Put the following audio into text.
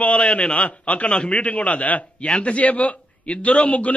పోవాలయ్యా నేను, అక్కడ నాకు మీటింగ్ కూడా. ఎంతసేపు? ఇద్దరు ముగ్గురు.